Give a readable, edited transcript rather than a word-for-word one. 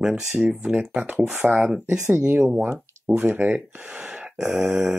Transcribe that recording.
Même si vous n'êtes pas trop fan, essayez au moins, vous verrez.